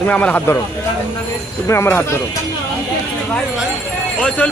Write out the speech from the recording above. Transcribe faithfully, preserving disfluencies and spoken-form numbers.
তুমি আমার হাত ধরো, তুমি আমার হাত ধরো।